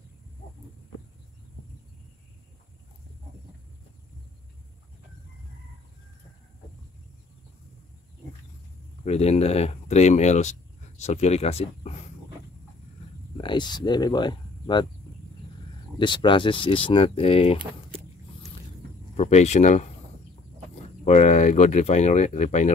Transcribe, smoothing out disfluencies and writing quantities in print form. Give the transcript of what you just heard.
Within the 3 ml sulfuric acid. Nice baby boy. But this process is not a professional or a good refinery.